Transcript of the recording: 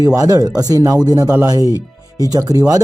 वादळ असे नाव देण्यात आलं आहे. हे चक्रीवादळ.